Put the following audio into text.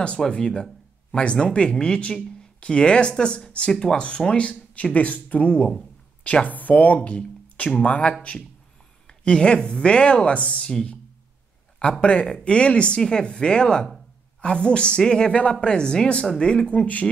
Na sua vida, mas não permite que estas situações te destruam, te afogue, te mate. E revela-se, ele se revela a você, revela a presença dele contigo.